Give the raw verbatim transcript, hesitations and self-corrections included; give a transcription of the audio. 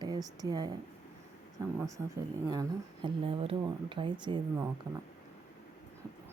ടേസ്റ്റിയായ സമോസ ഫില്ലിങ്ങാണ്. എല്ലാവരും ട്രൈ ചെയ്ത് നോക്കണം.